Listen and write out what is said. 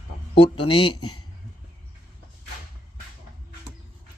อุดตัวนี้